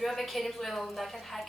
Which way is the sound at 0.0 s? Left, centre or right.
Centre.